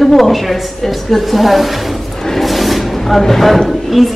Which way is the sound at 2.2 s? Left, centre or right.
Centre.